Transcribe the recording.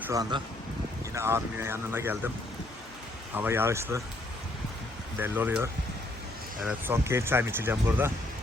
Şu anda yine abimin yanına geldim. Hava yağışlı. Belli oluyor. Evet, son keyif çayımı içeceğim burada.